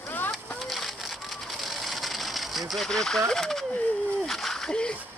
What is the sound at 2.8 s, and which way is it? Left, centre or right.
Speech, centre.